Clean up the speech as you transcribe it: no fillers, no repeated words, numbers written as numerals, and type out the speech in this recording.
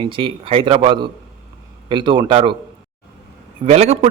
నుంచి హైదరాబాదు వెళ్తూ ఉంటారు. వెలగపూడి.